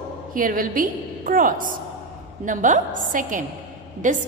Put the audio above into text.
Here will be cross. Number second.